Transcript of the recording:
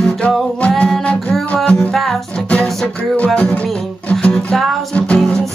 Door when I grew up fast, I guess I grew up mean. Thousand things.